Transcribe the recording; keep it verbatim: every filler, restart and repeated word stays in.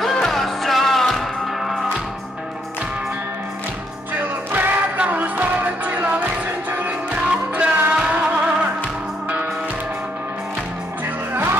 Last song. Till the breath goes forward, till I listen to the countdown. Till the